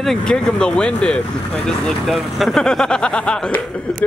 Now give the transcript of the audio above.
Didn't kick him, the wind did. I just looked up.